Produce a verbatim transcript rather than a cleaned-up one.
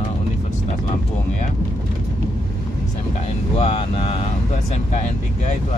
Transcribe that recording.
Universitas Lampung ya, S M K N dua. Nah, untuk S M K N tiga itu